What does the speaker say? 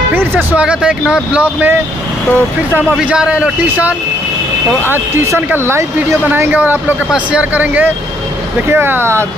फिर से स्वागत है एक नए ब्लॉग में। तो फिर से हम अभी जा रहे हैं ट्यूशन। तो आज ट्यूशन का लाइव वीडियो बनाएंगे और आप लोग के पास शेयर करेंगे। देखिए।